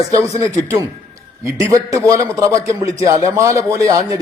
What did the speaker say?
Guest ഹൗസിന് ചുറ്റും ഇടിവെട്ട് പോലെ മുദ്രാവാക്യം വിളിച്ച് അലമാല പോലെ.